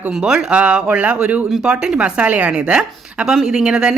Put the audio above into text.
മ്പോൾ ഉള്ള ഒരു ഇമ്പോർട്ടൻറ്റ് മസാലയാണിത്. അപ്പം ഇതിങ്ങനെ തന്നെ.